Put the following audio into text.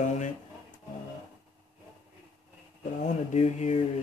On it. What I want to do here.